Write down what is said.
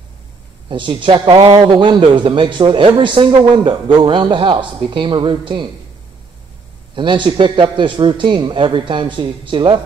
And she'd check all the windows to make sure that every single window, go around the house. It became a routine. And then she picked up this routine every time she left.